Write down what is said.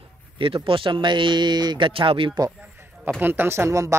Dito po sa may Gatchawin po. Papuntang San Juan.